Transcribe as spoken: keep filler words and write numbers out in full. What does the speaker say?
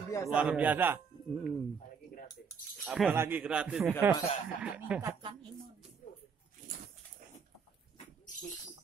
Luar biasa. Mm. Apalagi gratis. Apalagi gratis tinggal makan. Meningkatkan imun.